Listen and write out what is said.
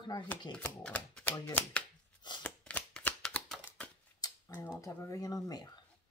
Naar gekeken worden door jullie. En wat hebben we hier nog meer?